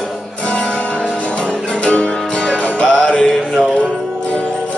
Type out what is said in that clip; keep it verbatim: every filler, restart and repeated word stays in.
Nobody knows.